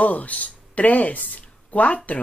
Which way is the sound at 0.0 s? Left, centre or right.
Left.